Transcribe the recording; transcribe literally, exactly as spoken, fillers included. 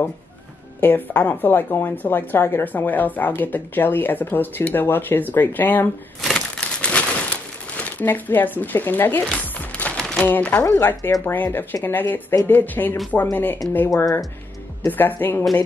If I don't feel like going to like Target or somewhere else, I'll get the jelly as opposed to the Welch's grape jam. Next, we have some chicken nuggets, and I really like their brand of chicken nuggets. They did change them for a minute and they were disgusting when they